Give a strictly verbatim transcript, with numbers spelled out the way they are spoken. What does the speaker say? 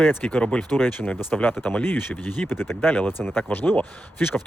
Турецький корабель в Туреччину і доставляти там олію ще в Єгипет і так далі, але це не так важливо. Фішка в